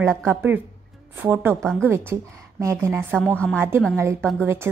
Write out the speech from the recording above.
Couple photo പങ്കുവെച്ച് മേഘന സമൂഹമാധ്യമങ്ങളിൽ പങ്കുവച്ചത്.